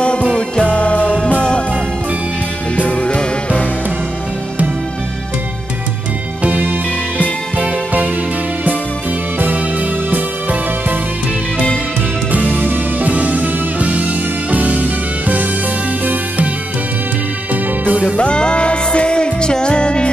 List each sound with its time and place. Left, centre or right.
0.0 s music: left
2.9 s music: left
6.4 s music: right
9.4 s music: right
12.3 s music: right
18.1 s music: left